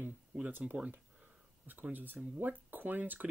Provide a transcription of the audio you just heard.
Ooh, that's important. Those coins are the same. What coins could